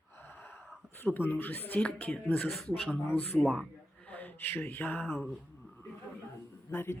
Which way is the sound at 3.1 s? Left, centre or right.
Left.